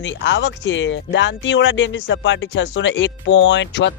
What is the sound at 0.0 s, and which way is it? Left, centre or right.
Speech, left.